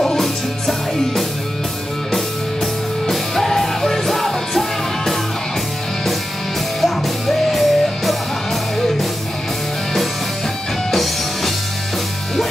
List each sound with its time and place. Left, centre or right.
0.0 s music: centre
6.8 s music: centre
10.9 s music: centre